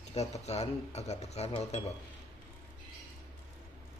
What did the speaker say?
Kita tekan, agak tekan lalu tembak.